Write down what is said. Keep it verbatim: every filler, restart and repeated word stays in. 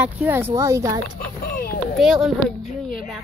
Back here as well, you got Dale Earnhardt Junior back.